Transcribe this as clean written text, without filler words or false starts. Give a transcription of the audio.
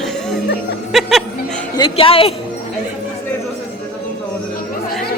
ये क्या है?